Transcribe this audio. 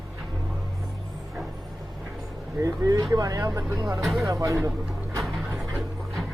JCBക്ക് പണിയാൻ പറ്റുന്ന സ്ഥലത്ത് ഞാൻ പണിയുന്നുണ്ട്.